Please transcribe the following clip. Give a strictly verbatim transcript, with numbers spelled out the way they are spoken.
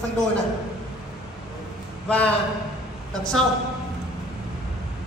Phanh đôi này. Và đằng sau.